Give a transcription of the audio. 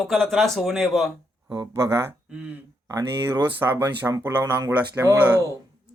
लोकांना त्रास होऊ नये बा. हो बघा. आणि रोज साबण शॅम्पू लावून आंघोळ असल्यामुळं. हो.